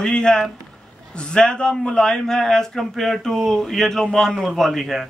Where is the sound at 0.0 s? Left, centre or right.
Centre.